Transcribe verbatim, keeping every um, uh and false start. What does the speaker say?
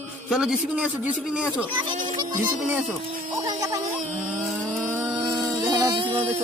চলো জেসিবি নিয়ে এসো, জেসিবি নিয়ে এসো, জেসিবি নিয়ে এসো। দেখো না জেসিবি।